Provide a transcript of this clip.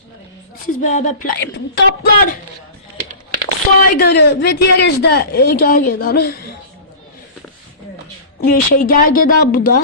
Siz beraber plan yapın. Kaplan, su aygırı ve diğer ejder gergedan. Bir şey gergedan bu da.